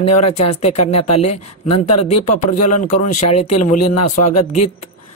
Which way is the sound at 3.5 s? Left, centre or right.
Left.